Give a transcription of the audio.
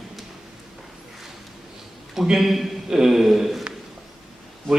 Bugün.